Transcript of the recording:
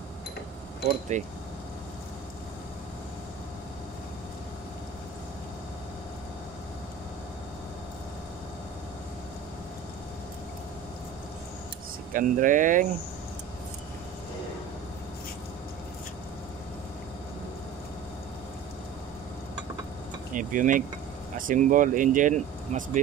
40. Second ring. If you make assemble engine, must be